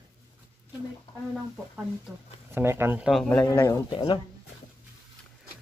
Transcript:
Sa may, ano lang po, kanto. Sa may kanto, malayo-layo unti, ano?